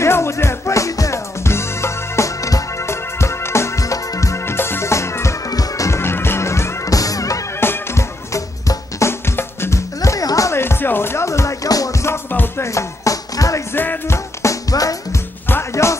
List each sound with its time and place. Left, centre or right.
0.0 s music: left
4.5 s music: left
5.5 s music: left
5.9 s music: left
6.9 s music: left
7.6 s music: left
8.3 s music: left
10.5 s music: left
12.1 s music: left
12.6 s music: left
13.7 s music: left
15.7 s music: left